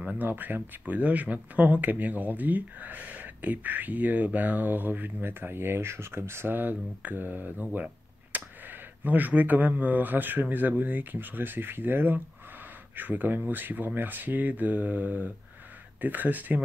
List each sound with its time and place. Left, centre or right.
0.2 s speech: right